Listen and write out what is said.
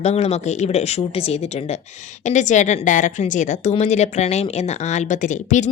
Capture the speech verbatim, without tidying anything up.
ആൽബങ്ങളുമൊക്കെ ഇവിടെ ഷൂട്ട് ചെയ്തിട്ടുണ്ട്. എന്റെ ചേട്ടൻ ഡയറക്ഷൻ ചെയ്ത തൂമഞ്ഞിലെ പ്രണയം എന്ന ആൽബത്തിലെ പിരിഞ്ഞു.